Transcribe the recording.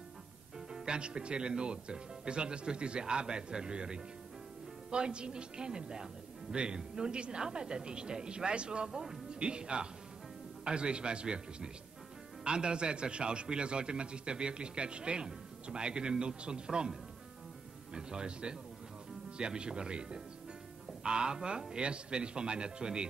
Ganz spezielle Note, besonders durch diese Arbeiterlyrik. Wollen Sie nicht kennenlernen? Wen? Nun, diesen Arbeiterdichter. Ich weiß, wo er wohnt. Ich? Ach, also ich weiß wirklich nicht. Andererseits, als Schauspieler sollte man sich der Wirklichkeit stellen, zum eigenen Nutz und Frommen. Mein Teuerste, Sie haben mich überredet. Aber erst, wenn ich von meiner Tournee